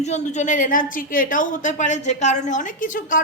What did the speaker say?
দুজন দুজনের এনার্জিকে, এটাও হতে পারে যে কারণে অনেক কিছু।